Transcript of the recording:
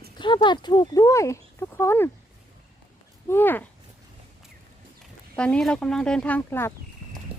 ค่าบัตรถูกด้วย ทุกคน เนี่ย ตอนนี้เรากำลังเดินทางกลับ